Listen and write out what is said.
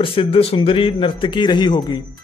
प्रसिद्ध सुंदरी नर्तकी रही होगी।